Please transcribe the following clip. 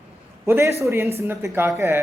உதயசூரியன் சின்னத்துக்காக